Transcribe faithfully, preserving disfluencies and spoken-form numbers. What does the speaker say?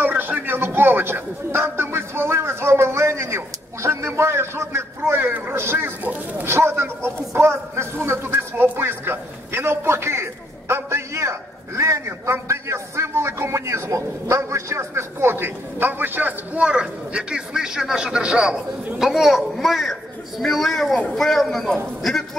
Режим Януковича. Там, де ми звалили з вами Ленінів, уже немає жодних проявів рашизму, жоден окупант не суне туди свого писка. І навпаки, там, де є Ленін, там, де є символи комунізму, там весь час неспокій, там весь час ворог, який знищує нашу державу. Тому ми сміливо, впевнено і відповідально.